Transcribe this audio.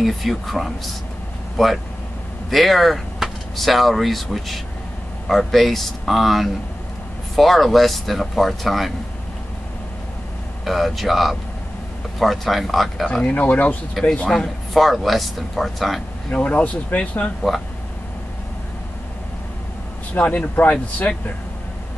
A few crumbs, but their salaries, which are based on far less than a part-time job, a part-time And you know what else it's based on? Employment, far less than part-time. You know what else it's based on? What? It's not in the private sector.